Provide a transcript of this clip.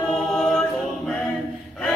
Mortal man.